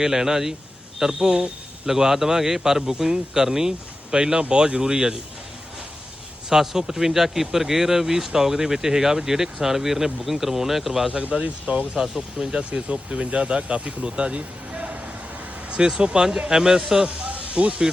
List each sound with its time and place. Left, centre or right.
0.0 s speech: centre
6.5 s speech: centre
11.1 s speech: right
11.9 s speech: centre
12.9 s speech: right
16.0 s speech: right
17.1 s snake: right